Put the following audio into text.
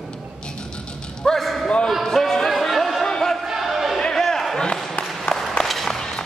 Press. Low. Push, push, push. Yeah.